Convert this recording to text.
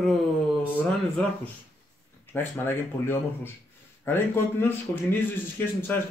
Ο ουράνιος δράκος. Εντάξει, μαλάκα, είναι πολύ όμορφος. Αλλά είναι κόκκινος, κοκκινίζει σε σχέση με τις άλλες.